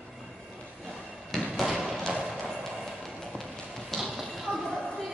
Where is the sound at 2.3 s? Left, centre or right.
Centre.